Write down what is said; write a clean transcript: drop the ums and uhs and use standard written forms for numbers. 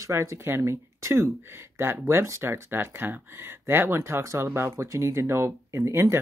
Writers Academy 2.webstarts.com. That one talks all about what you need to know in the